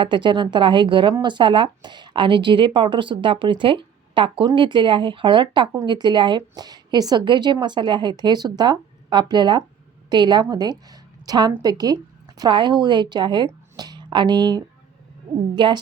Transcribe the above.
त्याच्यानंतर आहे गरम मसाला आणि जिरे पावडरसुद्धा आपण इथे टाकून घेतलेले आहे, हळद टाकून घेतलेले आहे. हे सगळे जे मसाले आहेत हे सुद्धा आपल्याला तेलामध्ये छानपैकी फ्राय होऊ द्यायचे आहेत आणि गॅस.